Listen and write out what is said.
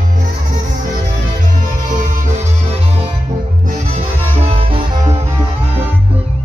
(no speech)